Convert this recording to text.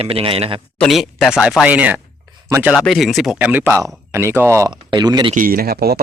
เป็นยังไงนะครับ ตัวนี้แต่สายไฟเนี่ย มันจะรับได้ถึง 16 แอมป์หรือเปล่า อันนี้ก็ไปลุ้นกันอีกทีนะครับ เพราะว่า